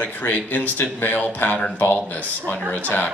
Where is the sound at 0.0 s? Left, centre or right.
Left.